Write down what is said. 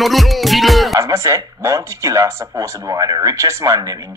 As I say, Bounty Killer supposed to be one of the richest man them in.